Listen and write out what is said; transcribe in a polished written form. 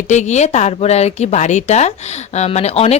হেঁটে গিয়ে তারপরে আর কি বাড়িটা মানে অনেক।